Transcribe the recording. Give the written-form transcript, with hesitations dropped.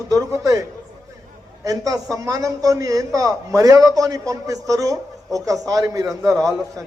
దొరికితే ఎంత సమ్మానంతో ఎంత మర్యాదతోని పంపిస్తారు ఒకసారి మీరందరూ ఆలోచన.